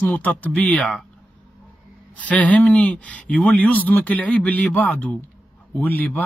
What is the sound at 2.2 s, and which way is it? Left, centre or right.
A man's voice, centre.